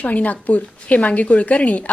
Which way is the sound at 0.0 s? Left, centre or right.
Left.